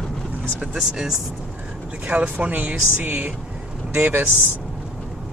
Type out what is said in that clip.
Yes, but this is the California UC Davis.